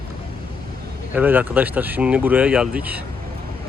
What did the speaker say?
Evet arkadaşlar, şimdi buraya geldik.